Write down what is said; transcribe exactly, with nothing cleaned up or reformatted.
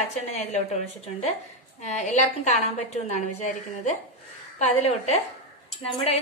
കാച്ചെണ്ണ ഞാൻ ഇതിലോട്ട് ഒഴിച്ചിട്ടുണ്ട്. എല്ലാവർക്കും കാണാൻ പറ്റുമെന്നാണ് വിചാരിക്കുന്നത്. അപ്പം അതിലോട്ട് നമ്മുടെ